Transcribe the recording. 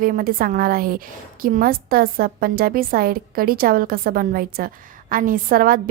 वेमध्ये सांगणार आहे की मस्त असं पंजाबी साईड कढी चावल कसं बनवायचं आणि सर्वात.